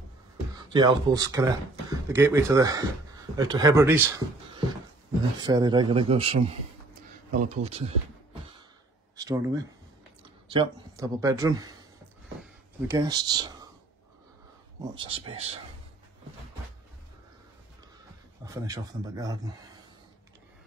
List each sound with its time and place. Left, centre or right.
0.6 s speech: centre
9.1 s speech: centre
12.8 s speech: centre
14.8 s speech: centre
18.4 s speech: centre